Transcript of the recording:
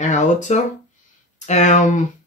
Out.